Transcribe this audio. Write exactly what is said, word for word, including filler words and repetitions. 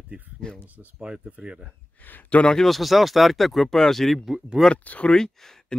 Nee, ons is baie tevrede. John, dankie vir ons gesels. Sterkte. Ek hoop as hierdie boord groei en